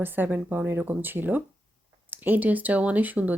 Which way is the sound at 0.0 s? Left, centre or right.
Right.